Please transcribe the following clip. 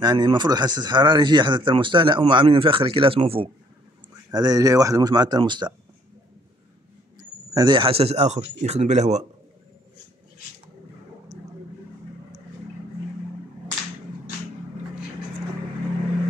يعني المفروض حساس حراري يجي حتى الترموستات، لا هم عاملينه في آخر ال culasse من فوق. هذا جاي واحد مش مع الترموستات. هذا حساس آخر يخدم بالهواء.